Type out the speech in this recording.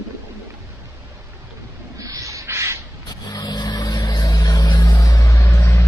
(no speech)